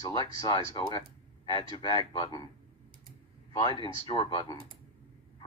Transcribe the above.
Select size OF, add to bag button. Find in store button.